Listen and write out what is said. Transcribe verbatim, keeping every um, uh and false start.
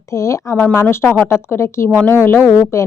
আমার মানুষটা হঠাৎ করে কি মনে হলো ও।